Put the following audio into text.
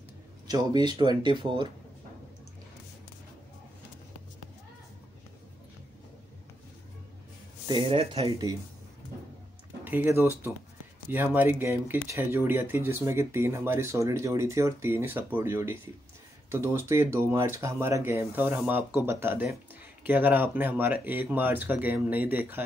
24 24, 13 13। ठीक है दोस्तों, यह हमारी गेम की 6 जोड़ियाँ थी, जिसमें कि 3 हमारी सॉलिड जोड़ी थी और 3 ही सपोर्ट जोड़ी थी। तो दोस्तों ये 2 मार्च का हमारा गेम था और हम आपको बता दें कि अगर आपने हमारा 1 मार्च का गेम नहीं देखा।